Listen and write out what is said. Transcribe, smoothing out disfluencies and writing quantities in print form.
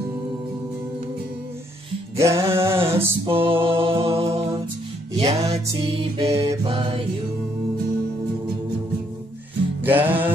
Господь, я тебе пою.